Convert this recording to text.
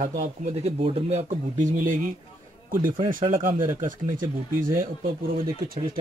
तो आपको मैं देखिए बॉर्डर में आपको बूटीज मिलेगी, कोई डिफरेंट स्टाइल का काम दे रखा है। इसके नीचे बूटीज है, ऊपर पूरा देखिए छड़ी।